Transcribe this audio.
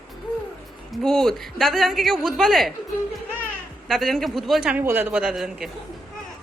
ভূত। দাদাজানকে কেউ ভূত বলে? দাদাজানকে ভূত বলছে, আমি বলে দেবো দাদাজানকে।